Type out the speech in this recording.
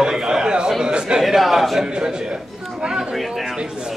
I'm gonna bring it down.